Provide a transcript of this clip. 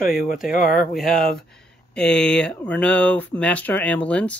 Show you what they are. We have a Renault Master Ambulance.